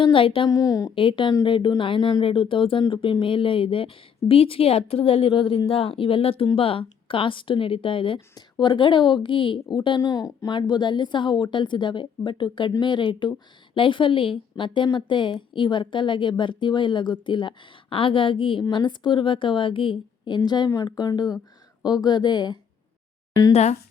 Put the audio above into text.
ಒಂದು item 800, 900, 1000 rupee ಮೇಲೆ ಇದೆ. ಬೀಚ್ಗೆ ಹತ್ರದಲ್ಲಿರೋದ್ರಿಂದ ಇವೆಲ್ಲ ತುಂಬ ಕಾಸ್ಟ್ ನಡೀತಾ ಇದೆ. ಹೊರ್ಗಡೆ ಹೋಗಿ ಊಟನೂ ಮಾಡ್ಬೋದು, ಅಲ್ಲಿ ಸಹ ಹೋಟೆಲ್ಸ್ ಇದ್ದಾವೆ, ಬಟ್ ಕಡಿಮೆ ರೇಟು. ಲೈಫಲ್ಲಿ ಮತ್ತೆ ಮತ್ತೆ ಈ ವರ್ಕಲಾಗೆ ಬರ್ತೀವೋ ಇಲ್ಲ ಗೊತ್ತಿಲ್ಲ, ಹಾಗಾಗಿ ಮನಸ್ಪೂರ್ವಕವಾಗಿ ಎಂಜಾಯ್ ಮಾಡಿಕೊಂಡು ಹೋಗೋದೇ ಅಂದ.